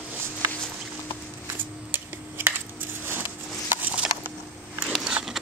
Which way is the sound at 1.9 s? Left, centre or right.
Right.